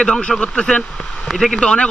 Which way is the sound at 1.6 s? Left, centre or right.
Left.